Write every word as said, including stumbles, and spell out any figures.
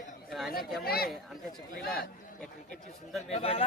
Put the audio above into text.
आणि त्यामुळे आमच्या चिखलीला या क्रिकेटची सुंदर मेजवानी.